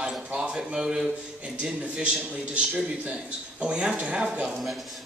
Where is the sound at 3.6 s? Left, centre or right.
Centre.